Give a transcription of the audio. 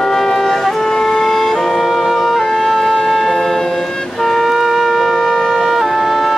(no speech)